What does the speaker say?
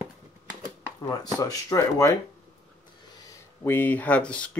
Right, so straight away we have the